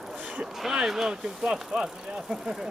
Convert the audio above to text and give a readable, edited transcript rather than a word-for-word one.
Hai, mă, ce-mi plac fazele astea.